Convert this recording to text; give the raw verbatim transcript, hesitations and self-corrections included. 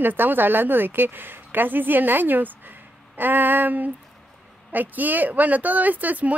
Estamos hablando de que casi cien años. Um, aquí, bueno, todo esto es muy